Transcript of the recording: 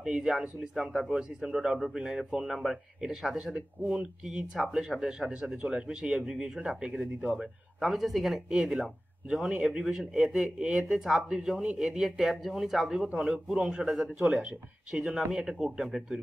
এই যে আনিসুল ইসলাম, তারপর system.out.println phone number, এটার সাথে সাথে কোন কি ছাপলে সাথে সাথে সাথে চলে আসবে সেই অ্যাব্রিভিয়েশনটা আপনি এখানে দিতে হবে। তো আমি জাস্ট এখানে এ দিলাম, যখনই অ্যাব্রিভিয়েশন এতে চাপ দিব, যখনই এ দিয়ে ট্যাব যখনই চাপ দিব তখন ওই পুরো অংশটা যাতে চলে আসে, সেই জন্য আমি একটা কোড টেমপ্লেট তৈরি।